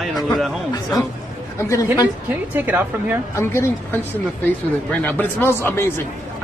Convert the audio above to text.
Interlude at home. So can you take it out from here? I'm getting punched in the face with it right now, but it smells amazing.